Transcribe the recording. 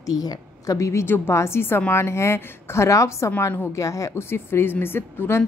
है। कभी भी जो बासी सामान है, ख़राब सामान हो गया है, उसे फ्रिज में से तुरंत।